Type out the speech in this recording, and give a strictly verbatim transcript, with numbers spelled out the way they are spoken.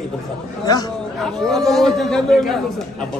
Ya.